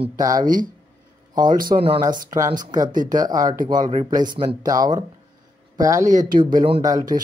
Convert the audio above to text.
TAVI, also known as transcatheter aortic valve replacement TAVR, palliative balloon dilatation.